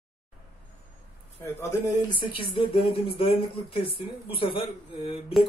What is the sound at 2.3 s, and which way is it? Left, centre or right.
Speech, left.